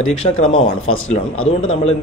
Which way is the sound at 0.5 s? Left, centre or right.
Left.